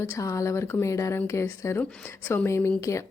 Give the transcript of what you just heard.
చాలా వరకు మేడారంకి వేస్తారు. సో మేము